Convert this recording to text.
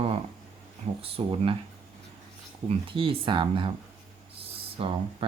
60นะ กลุ่มที่ 3 นะครับ